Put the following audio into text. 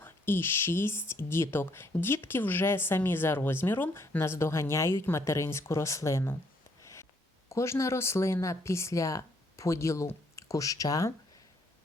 і 6 діток. Дітки вже самі за розміром наздоганяють материнську рослину. Кожна рослина після поділу куща.